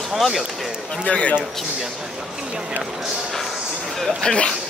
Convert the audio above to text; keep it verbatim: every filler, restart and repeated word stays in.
성함이 어떻게? 김명현이요. 김명현이요? 김명현.